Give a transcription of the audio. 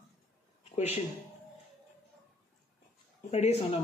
Question முன்னாடியே சொன்ன.